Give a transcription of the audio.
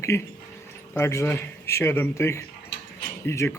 Także 7 tych idzie.